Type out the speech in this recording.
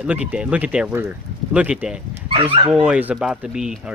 Look at that. Look at that rear. Look at that. This boy is about to be, or